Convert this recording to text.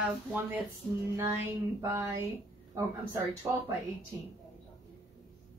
One that's 12 by 18.